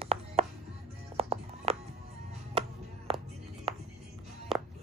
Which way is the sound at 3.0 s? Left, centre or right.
Centre.